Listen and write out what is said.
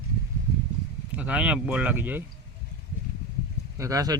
એક અહીંયા બોલ લાગી જાય, એક આ સાઈડ.